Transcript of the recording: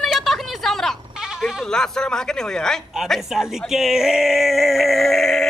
नहीं तखनी से हमरा। बिल्कुल लाज शरम अहाँ के नहीं होया है। अबे साली के।